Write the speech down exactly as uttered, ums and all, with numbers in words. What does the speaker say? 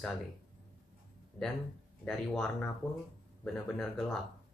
Sekali. Dan dari warna pun benar-benar gelap.